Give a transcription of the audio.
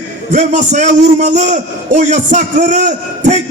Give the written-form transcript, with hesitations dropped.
Ve masaya vurmalı, o yasakları tek.